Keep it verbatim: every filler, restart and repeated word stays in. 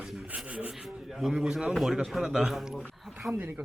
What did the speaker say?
몸이 고생하면 머리가 편하다. 다 하면 되니까.